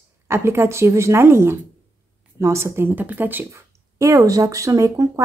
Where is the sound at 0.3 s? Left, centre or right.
Right.